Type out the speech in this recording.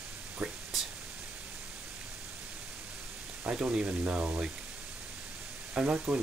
Great. I don't even know, like, I'm not going